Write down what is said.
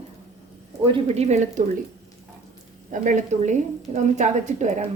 ഒരു പിടി വെളുത്തുള്ളി ഇതൊന്ന് ചതച്ചിട്ട് വരാം.